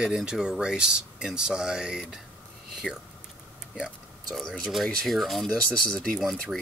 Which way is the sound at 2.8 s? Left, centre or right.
Left.